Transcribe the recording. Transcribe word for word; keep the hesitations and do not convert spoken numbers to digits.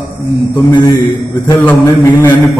తొమ్మిది విధుల్లో ఉన్నాయి, మిగిలిన అన్ని.